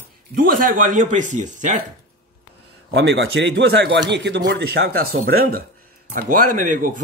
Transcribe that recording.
Duas argolinhas eu preciso, certo? Ó, amigo, ó, tirei duas argolinhas aqui do muro de chave que tá sobrando. Agora, meu amigo,